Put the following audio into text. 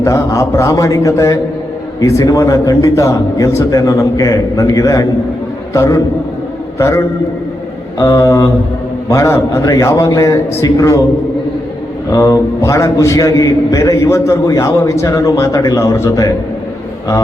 ಆ ಪ್ರಾಮಾಣಿಕತೆ ಈ ಸಿನಿಮಾನ ಖಂಡಿತ ಗೆಲ್ಸುತ್ತೆ ಅನ್ನೋ ನಂಬಿಕೆ ನನಗಿದೆ. ಆ್ಯಂಡ್ ತರುಣ್ ಬಹಳ, ಅಂದರೆ ಯಾವಾಗಲೇ ಸಿಕ್ಕರು ಬಹಳ ಖುಷಿಯಾಗಿ, ಬೇರೆ ಇವತ್ತವರೆಗೂ ಯಾವ ವಿಚಾರನೂ ಮಾತಾಡಿಲ್ಲ ಅವ್ರ ಜೊತೆ.